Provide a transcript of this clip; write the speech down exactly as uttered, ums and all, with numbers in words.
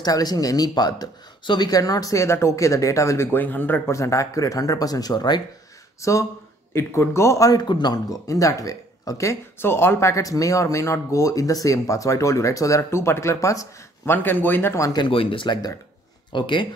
Establishing any path. So we cannot say that, okay, the data will be going one hundred percent accurate, one hundred percent sure, right? So it could go or it could not go in that way. Okay, so all packets may or may not go in the same path. So I told you, right? So there are two particular paths. One can go in that, one can go in this, like that. Okay.